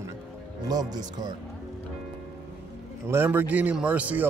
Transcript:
Love this car. Lamborghini Murcielago.